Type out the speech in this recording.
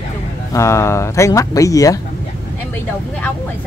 Thấy mắt bị gì á? Em bị đụng cái ống rồi.